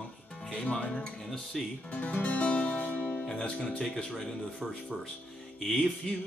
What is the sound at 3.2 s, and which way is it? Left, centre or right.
Speech, left.